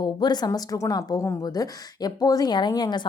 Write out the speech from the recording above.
ஒவ்வொரு செமஸ்டருக்கும் நான் போகும்போது எப்போதும் இறங்கி அங்கே.